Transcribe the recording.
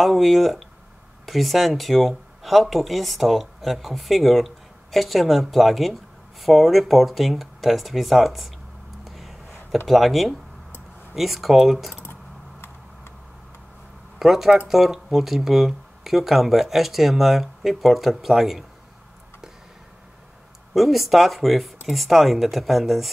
I will present you how to install and configure HTML plugin for reporting test results. The plugin is called Protractor Multiple Cucumber HTML Reporter Plugin. We will start with installing the dependency.